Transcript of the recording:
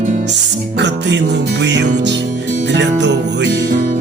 Скотину б'ють для довгої.